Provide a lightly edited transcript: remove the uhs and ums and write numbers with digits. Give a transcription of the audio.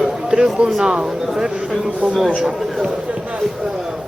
Трибунал. Перша допомога.